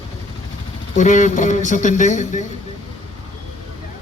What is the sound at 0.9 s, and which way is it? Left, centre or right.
A man's voice, left.